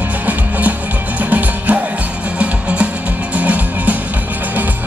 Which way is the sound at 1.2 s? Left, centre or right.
Right.